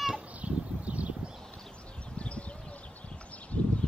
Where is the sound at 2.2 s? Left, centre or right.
Left.